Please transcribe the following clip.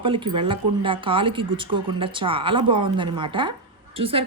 లోపలికి వెళ్లకుండా కాలికి గుచ్చుకోకుండా చాలా బాగుందనమాట. చూసారు.